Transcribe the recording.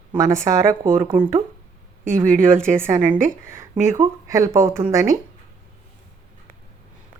మనసారా కోరుకుంటూ ఈ వీడియోలు చేశానండి, మీకు హెల్ప్ అవుతుందని.